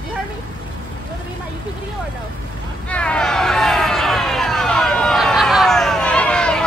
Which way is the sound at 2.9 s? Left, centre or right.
Centre.